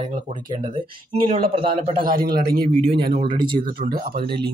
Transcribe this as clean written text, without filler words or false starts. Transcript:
കൊടുക്കേണ്ടത്, ഇങ്ങനെയുള്ള പ്രധാനപ്പെട്ട കാര്യങ്ങൾ അടങ്ങിയ വീഡിയോ ഞാൻ ഓൾറെഡി ചെയ്തിട്ടുണ്ട്. അപ്പോൾ അതിന്റെ ലിങ്ക്